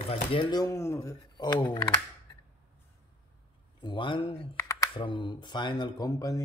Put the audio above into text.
Evangelion 01 from Final Company.